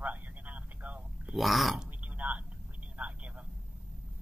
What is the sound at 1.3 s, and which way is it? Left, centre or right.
Speech, centre.